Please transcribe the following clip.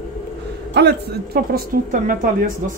Ale po prostu ten metal jest dosyć.